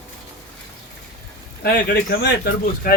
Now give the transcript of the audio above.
એ ઘડી ખમે તરબૂચ ખાય.